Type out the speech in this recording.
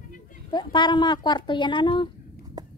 Parang mga kwarto yan, ano?